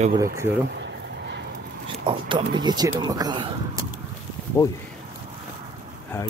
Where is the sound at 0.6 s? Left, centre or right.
Right.